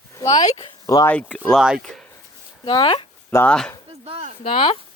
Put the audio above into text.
Лайк? Лайк, лайк. Да? Да. Да?